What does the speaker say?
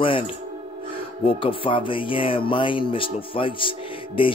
End. Woke up 5 a.m., I ain't missed no fights.